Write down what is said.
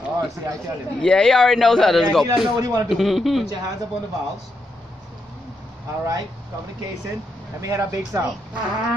Oh, see, I tell you. Yeah, he already knows how to go. He doesn't know what he want to do. Put your hands up on the valves. All right, cover the casing. Let me hear that big sound.